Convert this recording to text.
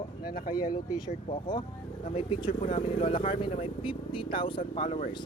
Na naka-yellow t-shirt po ako, na may picture po namin ni Lola Carmen na may 50,000 followers.